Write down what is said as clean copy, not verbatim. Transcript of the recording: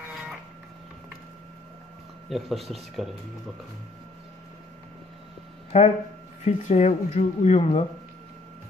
Yaklaştır sigarayı bir bakalım. Her filtreye ucu uyumlu.